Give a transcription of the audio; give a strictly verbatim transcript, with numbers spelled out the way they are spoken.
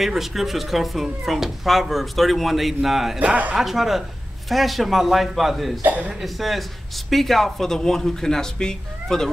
Favorite scriptures come from, from Proverbs thirty-one, eight, nine. And I, I try to fashion my life by this. And it says, speak out for the one who cannot speak, for the